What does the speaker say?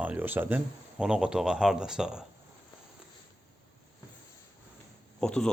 Göstərdim. Qonaq otağı hardasa 30.